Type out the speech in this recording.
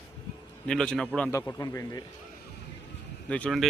నీళ్ళు వచ్చినప్పుడు అంతా కొట్టుకొని పోయింది. ఇది చూడండి.